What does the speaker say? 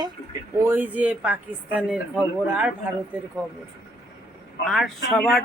ওই যে পাকিস্তানের খবর আর ভারতের খবর আর সবার।